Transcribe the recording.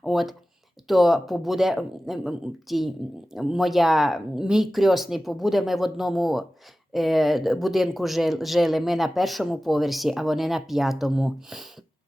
От, то побуде мій крьосний побуде, ми в одному будинку жили, ми на першому поверсі, а вони на п'ятому.